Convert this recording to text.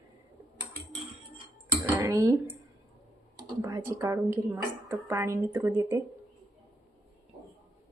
आणि भाजी काढून घेईल, मस्त पाणी नितरू देते.